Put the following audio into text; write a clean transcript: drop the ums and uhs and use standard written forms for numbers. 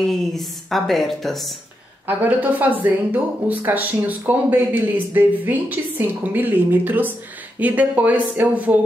abertas. Agora eu tô fazendo os cachinhos com Babyliss de 25 milímetros e depois eu vou